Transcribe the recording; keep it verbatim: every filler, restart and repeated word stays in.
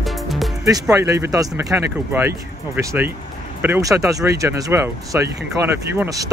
This brake lever does the mechanical brake, obviously, but it also does regen as well. So you can kind of, if you want to stop,